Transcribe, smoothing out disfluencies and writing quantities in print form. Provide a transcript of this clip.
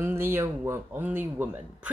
Only Woman.